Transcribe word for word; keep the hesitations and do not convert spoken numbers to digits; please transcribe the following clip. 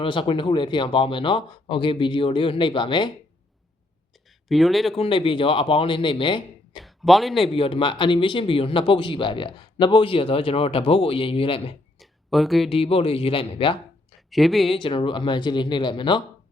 တော်တို့ screen တစ်ခုလေးဖြစ်အောင်ပေါင်းမယ်နော်။ Okay ဗီဒီယိုလေးကိုနှိပ်ပါမယ်။ဗီဒီယိုလေးတစ်ခုနှိပ်ပြီးတော့အပေါင်းလေးနှိပ်မယ်။အပေါင်းလေးနှိပ်ပြီးတော့ဒီမှာ animation video နှစ်ပုဒ်ရှိပါဗျ။နှစ်ပုဒ်ရှိရတော့ကျွန်တော်တို့တစ်ပုဒ်ကိုအရင်ရွေးလိုက်မယ်။ Okay ဒီပုဒ်လေးရွေးလိုက်မယ်ဗျာ။ရွေးပြီးရင်ကျွန်တော်တို့အမှန်ခြစ်လေးနှိပ်လိုက်မယ်နော်။